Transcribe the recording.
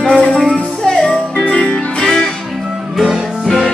So he said, let's